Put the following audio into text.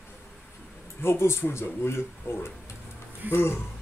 Help those twins out, will you? Alright.